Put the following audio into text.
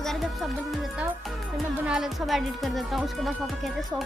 वगैरह जब सब बना लेता हूँ, फिर मैं बना लेता, सब एडिट कर देता हूँ। उसके बाद पापा कहते हैं सो।